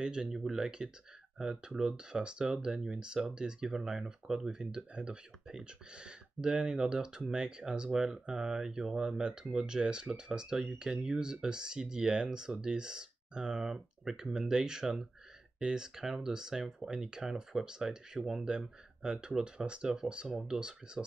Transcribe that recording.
And you would like it to load faster, then you insert this given line of code within the head of your page. Then in order to make as well your Matomo.js load faster, you can use a CDN. So this recommendation is kind of the same for any kind of website. If you want them to load faster for some of those resources.